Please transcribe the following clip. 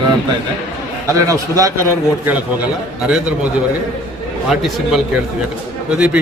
ಆಗ್ತಾ ಇದೆ. ಆದರೆ ನಾವು ಸುಧಾಕರ್ ಅವ್ರಿಗೆ ಓಟ್ ಕೇಳಕ್ಕೆ ಹೋಗಲ್ಲ, ನರೇಂದ್ರ ಮೋದಿ ಅವರಿಗೆ ಪಾರ್ಟಿ ಸಿಂಬಲ್ ಕೇಳ್ತೀವಿ. ಯಾಕಂದ್ರೆ ಪ್ರದೀಪ್.